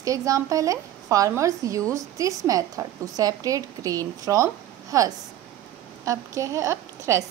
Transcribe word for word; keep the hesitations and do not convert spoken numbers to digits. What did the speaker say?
इसके एग्जाम्पल है, farmers use this method to separate grain from husk. अब क्या है, अब थ्रेसिंग।